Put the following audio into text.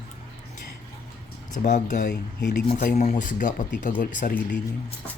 Sabagay, hilig man kayo manghusga pati kagol sarili niyo.